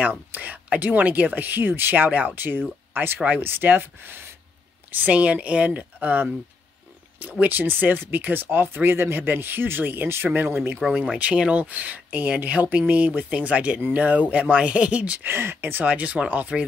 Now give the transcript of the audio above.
Now, I do want to give a huge shout out to iScry with Steph, San, and Witch and Sith, because all three of them have been hugely instrumental in me growing my channel and helping me with things I didn't know at my age. And so I just want all three of